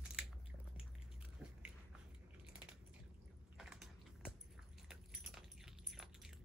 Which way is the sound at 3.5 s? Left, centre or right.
Centre.